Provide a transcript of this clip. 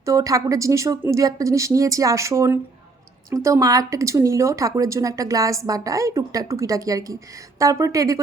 তো ঠাকুরের জিনিসও দু একটা জিনিস নিয়েছি, আসন। তো মা একটা কিছু নিল ঠাকুরের জন্য, একটা গ্লাস বাটা, এই টুকটাক টুকিটাকি আর কি। তারপরে এদিক।